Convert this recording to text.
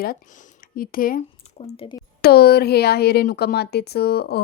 इथे कोणत्या, तर हे आहे रेणुका मातेचं.